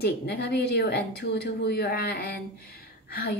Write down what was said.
นะคะ Be real and true to who you are and how.